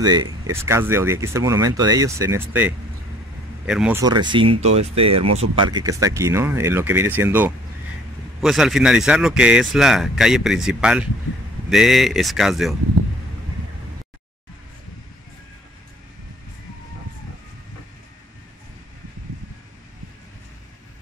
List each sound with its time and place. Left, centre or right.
0.0 s speech: centre
5.1 s speech: right
5.4 s speech: centre